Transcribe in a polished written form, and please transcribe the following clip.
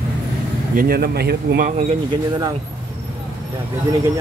Ganyan na, mahirap gumawa ng ganyan, ganyan na lang. Yan, pwede na ganyan.